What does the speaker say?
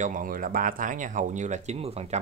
Cho mọi người là 3 tháng nha, hầu như là 90%